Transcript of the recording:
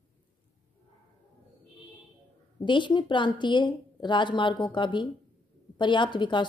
देश में प्रांतीय राजमार्गों का भी पर्याप्त विकास।